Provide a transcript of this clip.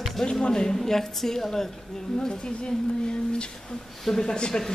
Budeš Moni, já chci, ale jenom to. Bůh ti žehnej, Janičko. To by taky Petr.